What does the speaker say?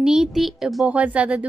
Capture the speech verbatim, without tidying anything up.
नीति बहुत ज़्यादा।